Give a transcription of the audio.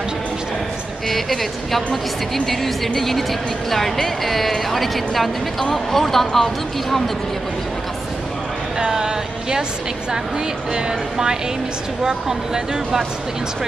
Gerçekleştirmek istiyorum. Evet, yapmak istediğim deri üzerinde yeni tekniklerle hareketlendirmek ama oradan aldığım ilhamla bunu yapabilmek aslında. Yes, exactly. My aim is to work on the leather, but the inspiration.